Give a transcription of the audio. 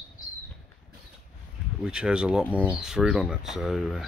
which has a lot more fruit on it. So